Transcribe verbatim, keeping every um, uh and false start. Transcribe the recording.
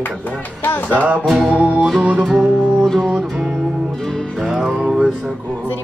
Никогда забудут, будут, будут там высоко.